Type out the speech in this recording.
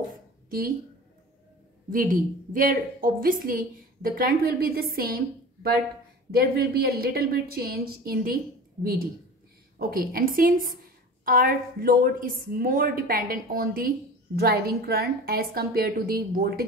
The VD, where obviously the current will be the same, but there will be a little bit change in the VD. Okay, and since our load is more dependent on the driving current as compared to the voltage.